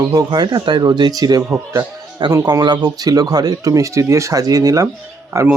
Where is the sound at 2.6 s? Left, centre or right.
Right.